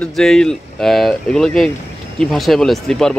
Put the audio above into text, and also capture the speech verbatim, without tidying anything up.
যেই এগুলোকে কি ভাষায় বলে, স্লিপার।